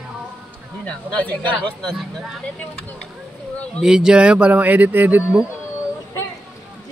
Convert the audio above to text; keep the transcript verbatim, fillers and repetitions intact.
Na signal, boss, na signal. Video na yun para ma-edit-edit mo.